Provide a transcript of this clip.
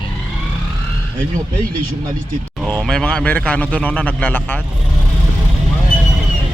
Elle paye les journalistes. Oh, may mga Amerikano doon, oh, na naglalakad.